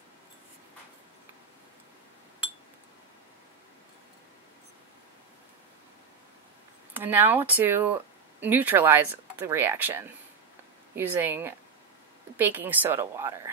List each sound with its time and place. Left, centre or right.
6.9 s a woman's voice: centre